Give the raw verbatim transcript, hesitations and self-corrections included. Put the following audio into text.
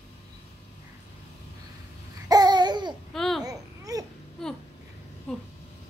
Oh. Oh. Oh.